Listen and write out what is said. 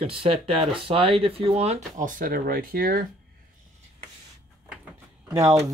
You can set that aside if you want. I'll set it right here. Now